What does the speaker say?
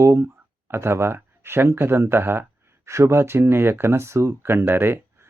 ಓಂ ಅಥವಾ ಶಂಖದಂತಹ ಶುಭ ಚಿಹ್ನೆಯ ಕನಸು ಕಂಡರೆ.